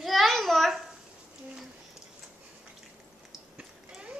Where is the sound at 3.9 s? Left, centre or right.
Right.